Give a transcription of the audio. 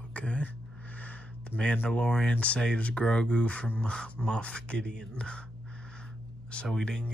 Okay. The Mandalorian saves Grogu from Moff Gideon. So we didn't